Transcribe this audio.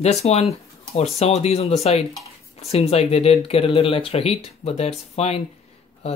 This one, or some of these on the side, seems like they did get a little extra heat, but that's fine.